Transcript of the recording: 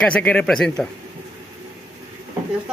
Casa que representa? Esta.